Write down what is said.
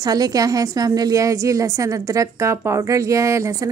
मसाले क्या हैं, इसमें हमने लिया है जी लहसुन अदरक का पाउडर लिया है, लहसुन।